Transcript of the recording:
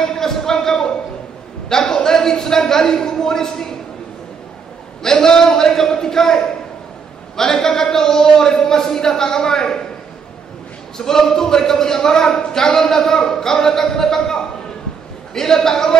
Kita rasa kelam kabut. Datuk Najib sedang gali kubur dia sendiri. Memang mereka bertikai. Mereka kata, oh, reformasi dah tak ramai. Sebelum tu mereka beri amaran, jangan datang, kalau datang kena tangkap. Bila tak ramai.